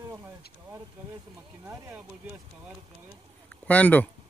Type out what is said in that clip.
A excavar otra vez su maquinaria, volvió a excavar otra vez. ¿Cuándo?